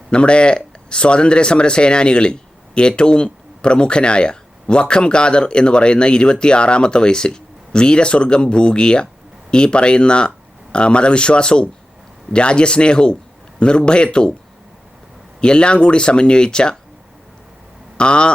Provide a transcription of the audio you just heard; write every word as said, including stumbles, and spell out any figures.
നമ്മുടെ സ്വാതന്ത്ര്യ സമര സേനാനികളിൽ ഏറ്റവും പ്രമുഖനായ വക്കം ഖാദർ എന്ന് പറയുന്ന ഇരുപത്തിയാറാമത്തെ വയസ്സിൽ വീരസ്വർഗം ഭൂകിയ ഈ പറയുന്ന മതവിശ്വാസവും രാജ്യസ്നേഹവും നിർഭയത്വവും എല്ലാം കൂടി സമന്വയിച്ച ആ.